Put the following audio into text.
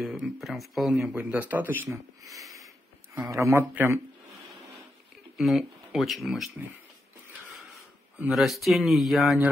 Прям вполне будет достаточно. Аромат прям, ну, очень мощный. На растении я не